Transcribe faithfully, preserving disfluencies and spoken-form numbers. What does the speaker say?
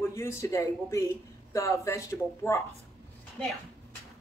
We'll use today will be the vegetable broth. Now,